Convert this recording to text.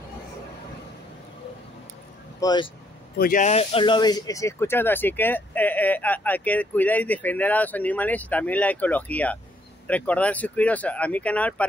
Pues ya os lo habéis escuchado, así que hay que cuidar y defender a los animales y también la ecología. Recordad suscribiros a mi canal para